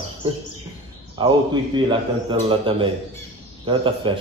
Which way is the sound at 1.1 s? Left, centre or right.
Centre.